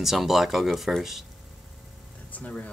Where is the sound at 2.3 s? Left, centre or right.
Left.